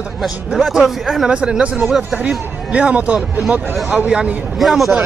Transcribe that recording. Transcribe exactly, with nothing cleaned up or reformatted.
ماشي. دلوقتي في إحنا مثلا الناس الموجودة في التحرير ليها مطالب المط... أو يعني ليها مطالب.